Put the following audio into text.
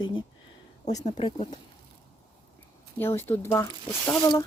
Ось, наприклад, я ось тут два поставила.